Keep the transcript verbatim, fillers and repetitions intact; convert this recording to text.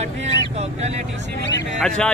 अच्छा।